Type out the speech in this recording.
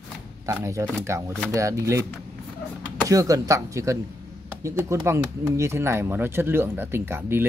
Tặng này cho tình cảm của chúng ta đi lên. Chưa cần tặng, chỉ cần những cái cuốn băng như thế này mà nó chất lượng đã tình cảm đi lên.